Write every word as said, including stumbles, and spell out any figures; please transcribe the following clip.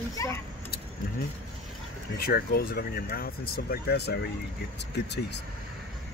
Mm-hmm. Make sure I close it up in your mouth and stuff like that, so that way you get good taste.